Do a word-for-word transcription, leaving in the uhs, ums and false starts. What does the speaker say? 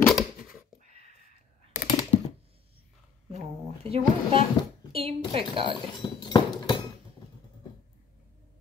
No, este yogur está impecable.